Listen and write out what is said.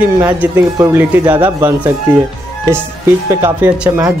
Match जीतने की probability ज़्यादा बन सकती है। इस पिच पे काफ़ी अच्छा मैच।